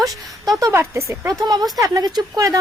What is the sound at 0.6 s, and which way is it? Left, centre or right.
Speech, right.